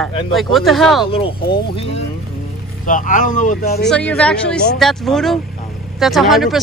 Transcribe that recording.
Like, what the hell? Like a little hole here. So I don't know what that is. So you've actually, that's voodoo? That's 100%